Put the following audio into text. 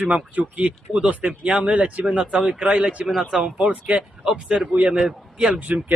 Trzymam kciuki, udostępniamy, lecimy na cały kraj, lecimy na całą Polskę, obserwujemy pielgrzymkę.